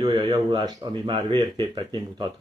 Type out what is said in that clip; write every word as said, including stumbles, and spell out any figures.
Olyan javulást, ami már vérképpe kimutatható.